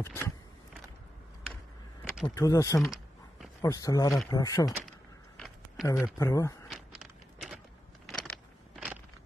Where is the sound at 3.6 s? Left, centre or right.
Centre.